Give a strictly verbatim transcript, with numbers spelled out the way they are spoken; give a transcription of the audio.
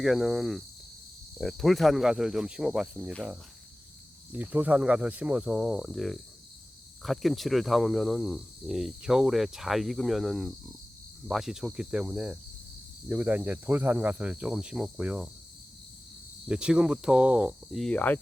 에는 돌산갓을 좀 심어 봤습니다. 이 돌산갓을 심어서 이제 갓김치를 담으면은 이 겨울에 잘 익으면은 맛이 좋기 때문에 여기다 이제 돌산갓을 조금 심었고요. 이제 지금부터 이 알.